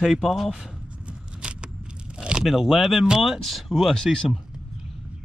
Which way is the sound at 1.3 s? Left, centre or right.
Right.